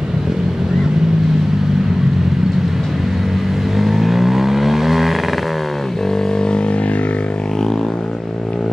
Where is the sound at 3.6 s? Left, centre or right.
Centre.